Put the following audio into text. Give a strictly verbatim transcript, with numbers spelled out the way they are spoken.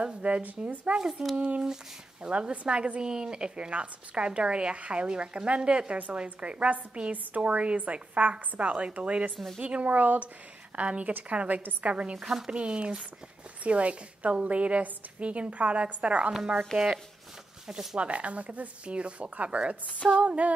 VegNews Magazine. I love this magazine. If you're not subscribed already, I highly recommend it. There's always great recipes, stories, like facts about like the latest in the vegan world. Um, you get to kind of like discover new companies, see like the latest vegan products that are on the market. I just love it. And look at this beautiful cover. It's so nice.